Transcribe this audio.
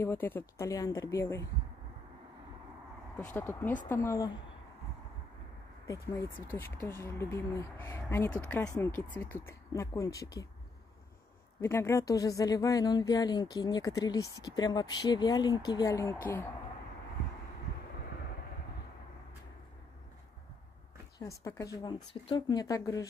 И вот этот олеандр белый. Потому что тут места мало. Опять мои цветочки тоже любимые. Они тут красненькие цветут на кончике. Виноград тоже заливаю, но он вяленький. Некоторые листики прям вообще вяленькие-вяленькие. Сейчас покажу вам цветок. Мне так, говорю,